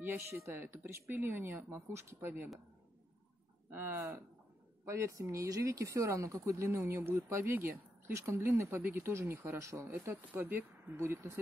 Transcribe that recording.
Я считаю, это пришпиливание макушки побега. Поверьте мне, ежевике все равно, какой длины у нее будут побеги. Слишком длинные побеги тоже нехорошо. Этот побег будет на